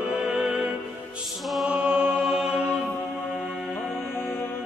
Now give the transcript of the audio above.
Salve.